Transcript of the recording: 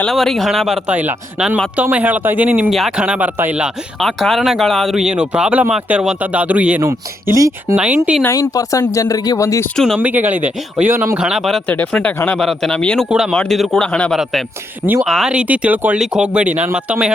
ಕೆಲವರಿಗೆ ಹಣ ಬರ್ತಾ ಇಲ್ಲ. ನಾನು ಮತ್ತೊಮ್ಮೆ ಹೇಳ್ತಾ ಇದ್ದೀನಿ, ನಿಮ್ಗೆ ಯಾಕೆ ಹಣ ಬರ್ತಾ ಇಲ್ಲ, ಆ ಕಾರಣಗಳಾದರೂ ಏನು, ಪ್ರಾಬ್ಲಮ್ ಆಗ್ತಾ ಇರುವಂಥದ್ದಾದರೂ ಏನು? ಇಲ್ಲಿ 99% ಜನರಿಗೆ ಒಂದಿಷ್ಟು ನಂಬಿಕೆಗಳಿದೆ, ಅಯ್ಯೋ ನಮ್ಗೆ ಹಣ ಬರುತ್ತೆ, ಡೆಫಿನೆಟಾಗಿ ಹಣ ಬರುತ್ತೆ, ನಾವು ಏನು ಕೂಡ ಮಾಡದಿದ್ರು ಕೂಡ ಹಣ ಬರುತ್ತೆ. ನೀವು ಆ ರೀತಿ ತಿಳ್ಕೊಳ್ಳಿಕ್ಕೆ ಹೋಗಬೇಡಿ. ನಾನು ಮತ್ತೊಮ್ಮೆ.